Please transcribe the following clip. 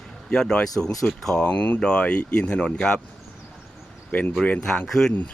ยอดดอยสูงสุดของดอยอินทนนท์ครับ เป็นบริเวณทางขึ้น